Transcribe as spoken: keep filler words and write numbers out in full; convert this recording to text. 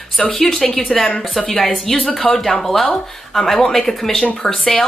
So huge thank you to them. So if you guys use the code down below, um, I won't make a commission per sale.